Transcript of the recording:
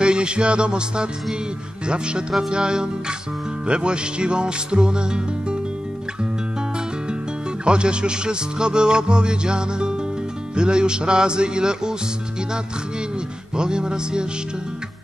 Nieświadom ostatniej, zawsze trafiając we właściwą strunę. Chociaż już wszystko było powiedziane, tyle już razy, ile ust i natchnień, powiem raz jeszcze.